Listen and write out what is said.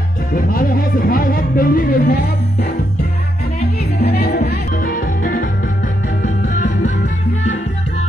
สุดท้ายแล้วครับสุดท้ายครับเป็นที่หนึ่งครับ คะแนน20คะแนนสุดท้าย